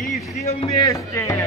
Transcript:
И все вместе!